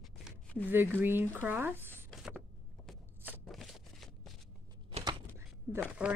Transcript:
The green cross, the